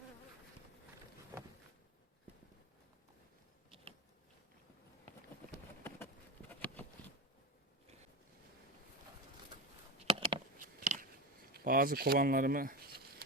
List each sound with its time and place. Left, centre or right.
10.1 s a sound: right
10.6 s biting: right
11.5 s speech: right